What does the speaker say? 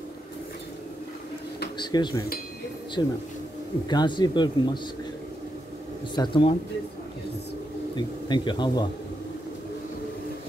Excuse me. Excuse me. Ghazi Mosque. Is that the one? This one, yes. Thank you. How?